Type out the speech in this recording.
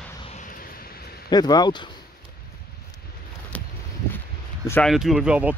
Het woud. Er zijn natuurlijk wel wat